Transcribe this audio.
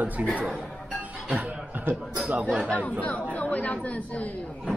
清水了，蒜味太重。这种味道真的是。